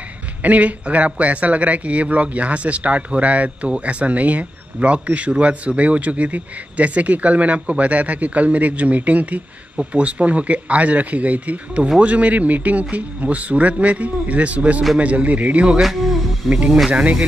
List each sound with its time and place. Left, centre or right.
0.4 s a man's voice: right
15.8 s speech: centre
16.9 s a man's voice: right